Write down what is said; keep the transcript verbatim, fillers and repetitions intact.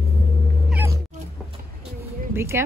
Be careful.